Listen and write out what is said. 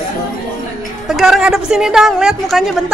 Tegar ngadep sini dong, lihat mukanya bentar.